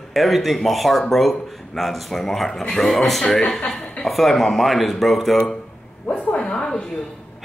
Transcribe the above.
Everything, my heart broke. Nah, just playing, my heart not broke. I'm straight. I feel like my mind is broke though. What's going on with you?